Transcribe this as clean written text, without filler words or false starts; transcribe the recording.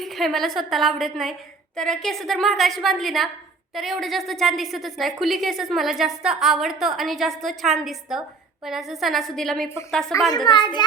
काय मला स्वतःला आवडत नाही. तर केस जर महागाशी बांधली ना तर एवढं जास्त छान दिसतच नाही. खुली केसच मला जास्त आवडतं आणि जास्त छान दिसतं. पण असं सणासुदीला मी फक्त असं बांधत असते.